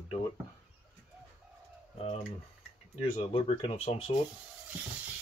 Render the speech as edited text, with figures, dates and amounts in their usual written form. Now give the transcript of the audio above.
Do it. Use a lubricant of some sort.